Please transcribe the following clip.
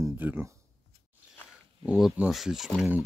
Неделю. Вот наш ячмень.